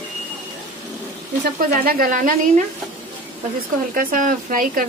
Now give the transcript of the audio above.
इन सबको ज़्यादा गलाना नहीं ना, बस इसको हल्का सा फ्राई कर।